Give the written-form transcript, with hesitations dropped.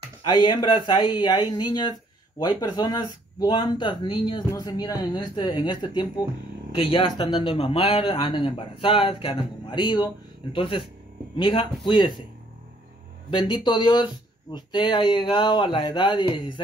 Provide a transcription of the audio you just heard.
Hay hembras, hay niñas o hay personas, cuántas niñas no se miran en este tiempo que ya están dando de mamar, andan embarazadas, que andan con marido. Entonces, mija, cuídese. Bendito Dios, usted ha llegado a la edad de 16.